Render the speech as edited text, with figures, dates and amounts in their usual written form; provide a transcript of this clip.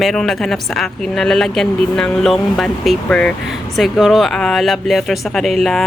Merong naghanap sa akin na lalagyan din ng long bond paper. Siguro love letter sa kanila.